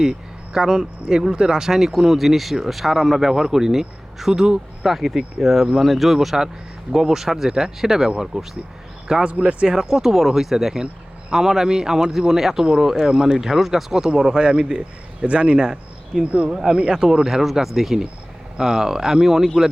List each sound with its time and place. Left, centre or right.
0.0 s speech: centre
4.4 s speech: right
4.9 s speech: centre
9.2 s speech: right
9.8 s speech: centre
16.2 s speech: right
16.6 s speech: centre